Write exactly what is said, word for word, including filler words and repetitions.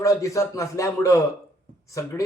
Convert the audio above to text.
दिसत नसल्यामुळं सगळी.